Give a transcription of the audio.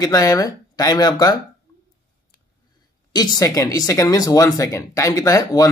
कितना है हमें, टाइम है आपका each second means 1 second, time कितना है 1।